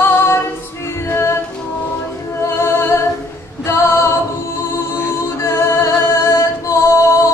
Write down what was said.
Царствие Твое, да будет.